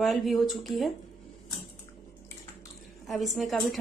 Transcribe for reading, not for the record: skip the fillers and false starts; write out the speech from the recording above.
Boil भी हो चुकी है। अब इसमें का भी।